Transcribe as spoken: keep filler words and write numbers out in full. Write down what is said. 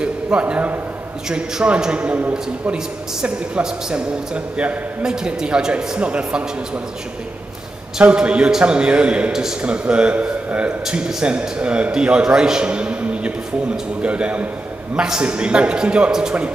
Right now is drink, try and drink more water. Your body's seventy plus percent water. Yeah. Making it dehydrated, it's not gonna function as well as it should be. Totally. You were telling me earlier, just kind of uh, uh, two percent uh, dehydration and, and your performance will go down massively more. It can go up to twenty.